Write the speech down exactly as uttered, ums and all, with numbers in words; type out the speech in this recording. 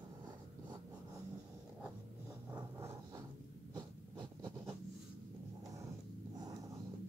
(no speech)